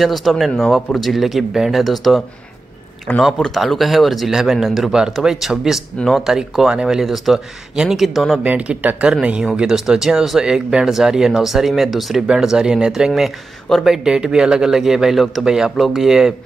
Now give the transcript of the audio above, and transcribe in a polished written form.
दोस्तों अपने नवापुर जिले की बैंड है दोस्तों, नवापुर तालुका है और जिला है भाई नंदुरबार। तो भाई 26/9 तारीख को आने वाली है दोस्तों, यानी कि दोनों बैंड की टक्कर नहीं होगी दोस्तों। जी हाँ दोस्तों, एक बैंड जा रही है नवसारी में, दूसरी बैंड जा रही है नेत्रंग में, और भाई डेट भी अलग अलग है भाई लोग। तो भाई आप लोग ये